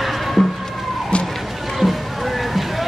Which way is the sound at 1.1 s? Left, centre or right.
Left.